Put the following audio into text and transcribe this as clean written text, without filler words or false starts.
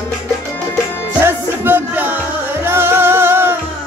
چھس بہٕ پیاران۔